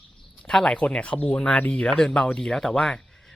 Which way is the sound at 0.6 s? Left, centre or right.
Left.